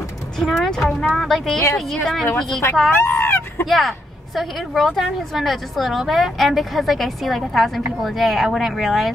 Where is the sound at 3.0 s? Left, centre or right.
Left.